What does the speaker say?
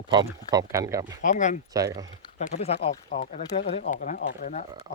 พร้อมพร้อมกันครับ พร้อมกัน ใช่ครับ แต่ของพี่ศักดิ์ออกอะไรที่เขาเรียกออกนะออกอะไรนะ